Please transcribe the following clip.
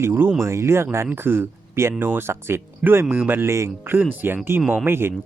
หลิวลู่เหมยเลือกนั้นคือเปียโนศักดิ์สิทธิ์ด้วยมือบรรเลงคลื่นเสียงที่มองไม่เห็น